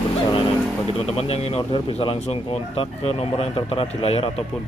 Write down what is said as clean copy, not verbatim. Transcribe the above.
Perjalanan. Bagi teman-teman yang ingin order bisa langsung kontak ke nomor yang tertera di layar ataupun.